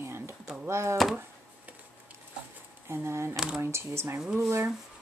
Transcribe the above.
And below. And then I'm going to use my ruler.